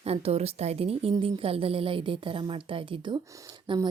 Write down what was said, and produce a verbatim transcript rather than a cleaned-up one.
ನಾನು ತೋರಿಸ್ತಾ ಇದ್ದೀನಿ. ಹಿಂದಿನ ಕಾಲದಲ್ಲೆಲ್ಲ ಇದೇ ಥರ ಮಾಡ್ತಾ ಇದ್ದಿದ್ದು. ನಮ್ಮ.